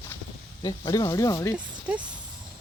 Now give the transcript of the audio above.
വടി വേണം, വടി വേണം, വടി.